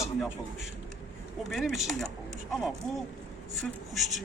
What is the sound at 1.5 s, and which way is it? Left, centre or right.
Speech, centre.